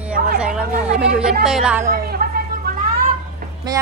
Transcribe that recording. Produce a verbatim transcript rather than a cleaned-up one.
มาแสงระวีมาอยู่ยันเตยลาเลย